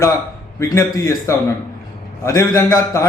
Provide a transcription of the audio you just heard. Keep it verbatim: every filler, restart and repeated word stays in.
విజ్ఞప్తి చేస్తూ ఉన్నాను. అదేవిధంగా.